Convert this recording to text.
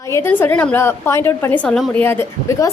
எதுன்னு சொல்லிட்டு நம்மள பாயிண்ட் அவுட் பண்ணி சொல்ல முடியாது. Because